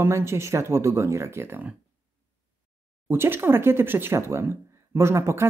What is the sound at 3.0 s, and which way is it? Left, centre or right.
Speech, right.